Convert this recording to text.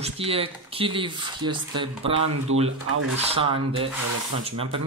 Știe, Qilive este brandul Auchan de electronice. Mi-am permis